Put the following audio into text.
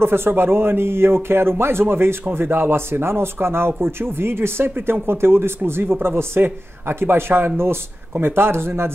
Professor Baroni e eu quero mais uma vez convidá-lo a assinar nosso canal, curtir o vídeo e sempre ter um conteúdo exclusivo para você aqui baixar nos comentários e na